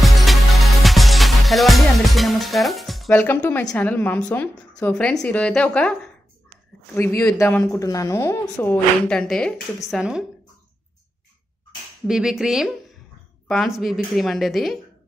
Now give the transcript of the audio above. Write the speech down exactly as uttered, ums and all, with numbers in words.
Hello అండి, అందరికీ నమస్కారం. Welcome to my channel మాంసం. సో ఫ్రెండ్స్, ఈరోజు అయితే ఒక రివ్యూ ఇద్దాం అనుకుంటున్నాను. సో ఏంటంటే చూపిస్తాను. B B cream, Pond's B B cream అండి అది.